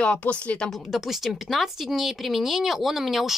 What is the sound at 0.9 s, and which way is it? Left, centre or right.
Speech, centre.